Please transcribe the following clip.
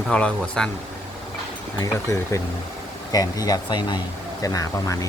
เพลาลอยหัวสั้น อันนี้ก็คือเป็นแกนที่ยัดไส้ในจะหนาประมาณนี้